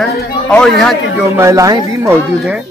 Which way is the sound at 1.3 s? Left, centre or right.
Centre.